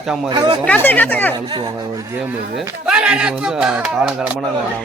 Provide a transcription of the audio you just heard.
அக்கா மாதிரி இருக்கும், அழுத்துவாங்க. ஒரு கேம் இது. இது வந்து காலங்காலமாக நாங்கள்.